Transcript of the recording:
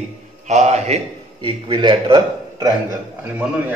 हा आहे equilateral triangle आणि म्हणून.